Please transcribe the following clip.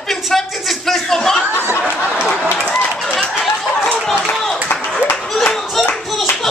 Been trapped in this place for months. Oh my God! You gotta take me to the